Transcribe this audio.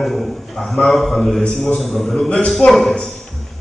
Pasmados cuando le decimos en PromPerú, no exportes.